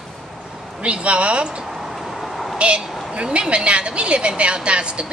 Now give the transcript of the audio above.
Revolved. And remember now that we live in Valdosta.